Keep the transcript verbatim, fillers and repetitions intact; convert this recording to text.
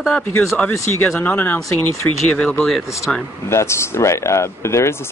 That? Because obviously you guys are not announcing any three G availability at this time. That's right. Uh, but there is a